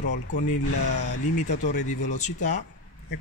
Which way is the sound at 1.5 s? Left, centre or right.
Left.